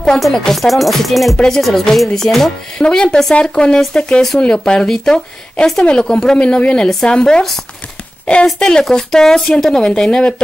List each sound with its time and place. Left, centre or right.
0.2 s a woman's voice: centre
8.5 s a woman's voice: centre